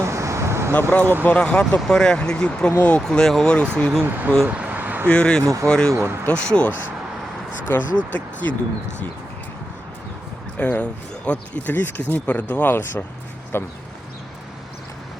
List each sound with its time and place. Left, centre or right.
0.0 s vehicle: right
0.8 s speech: left
3.0 s speech: centre
4.0 s speech: right
4.4 s a sound: right
5.0 s speech: centre
5.4 s speech: right
5.6 s speech: centre
5.9 s speech: right
6.5 s speech: centre
10.6 s speech: left
11.7 s speech: left